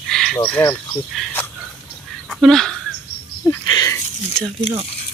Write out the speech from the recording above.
ดอกงาม นะ จ้าพี่น้อง